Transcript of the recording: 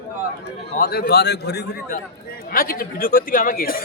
আমাদের ঘরে ঘুরি ঘুরি। আমাকে একটু ভিডিও করতে হবে আমাকে।